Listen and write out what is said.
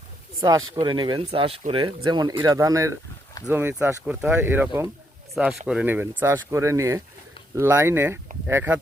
চাষ করে নেবেন। চাষ করে যেমন ইরা ধানের জমি চাষ করতে হয় এরকম চাষ করে নেবেন। চাষ করে নিয়ে লাইনে এক হাত।